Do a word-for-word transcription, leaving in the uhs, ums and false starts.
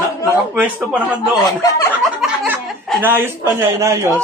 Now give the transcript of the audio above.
Nakapwesto pa naman doon. Inayos pa niya, inayos.